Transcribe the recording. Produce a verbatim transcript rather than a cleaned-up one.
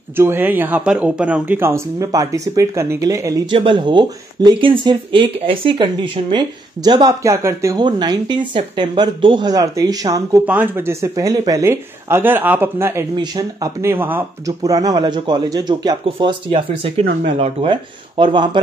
जो है यहाँ पर ओपन राउंड की काउंसलिंग में पार्टिसिपेट करने के लिए एलिजिबल हो, लेकिन सिर्फ एक ऐसी कंडीशन में जब आप क्या करते हो, उन्नीस सितंबर दो हज़ार तेईस शाम को पांच बजे से पहले पहले अगर आप अपना एडमिशन अपने वहां जो पुराना वाला जो कॉलेज है जो कि आपको फर्स्ट या फिर सेकंड राउंड में अलॉट हुआ है और वहां पर।